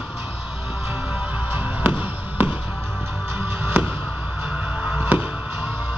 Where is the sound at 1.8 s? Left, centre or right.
Right.